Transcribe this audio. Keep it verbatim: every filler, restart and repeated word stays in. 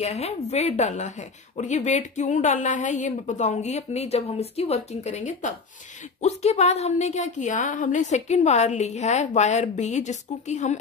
है, वेट डाला है। और ये वेट क्यों डालना है ये मैं बताऊंगी अपनी जब हम इसकी वर्किंग करेंगे तब। उसके बाद हमने क्या किया, हमने सेकंड वायर ली है, वायर बी, जिसको कि हम।